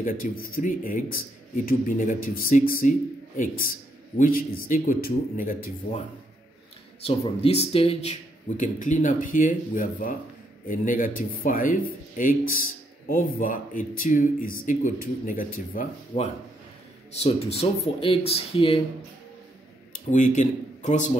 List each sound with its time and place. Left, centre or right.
0.0 s speech: left
7.1 s speech: left
17.2 s speech: left
19.9 s speech: left